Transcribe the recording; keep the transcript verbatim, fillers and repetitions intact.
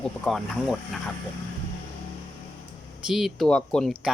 อุปกรณ์ทั้งหมดนะครับผม ที่ตัวกลไก